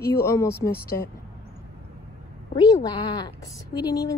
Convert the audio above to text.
You almost missed it. Relax. We didn't even